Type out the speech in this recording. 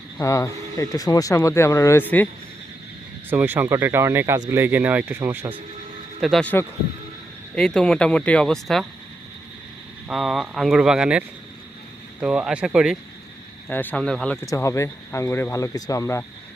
একটু সমস্যার মধ্যে আমরা রয়েছি, শ্রমিক সংকটের কারণে কাজগুলো এগিয়ে নেওয়া একটু সমস্যা আছে। তো দর্শক, এই তো মোটামুটি অবস্থা আঙ্গুর বাগানের। তো আশা করি সামনে ভালো কিছু হবে, আঙ্গুরে ভালো কিছু আমরা।